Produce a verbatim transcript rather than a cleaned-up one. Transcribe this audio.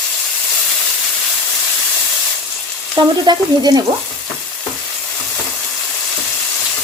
টমেটোটাকে ভেজে নেব।